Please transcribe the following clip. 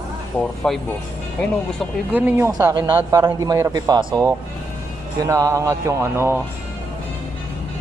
4-5 oh. Ayun oh, gusto ko. Eh, ganun yung sa akin na para hindi mahirap ipasok. Yun naaangat yung ano.